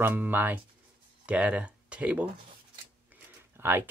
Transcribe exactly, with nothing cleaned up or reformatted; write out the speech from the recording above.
From my data table, I